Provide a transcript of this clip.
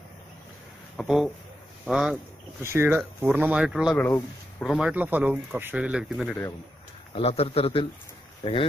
അപ്പോൾ ആ കൃഷിയുടെ പൂർണ്ണമായിട്ടുള്ള വിളവും പൂർണ്ണമായിട്ടുള്ള ഫലവും കർഷകന് ലഭിക്കുന്നതിനിടയാകുന്നു. അല്ലാത്ത തരത്തിൽ എങ്ങനെ